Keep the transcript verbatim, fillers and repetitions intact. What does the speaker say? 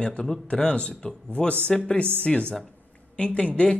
No trânsito, você precisa entender.